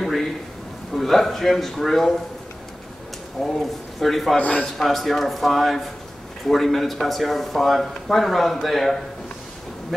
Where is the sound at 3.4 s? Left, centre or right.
Centre.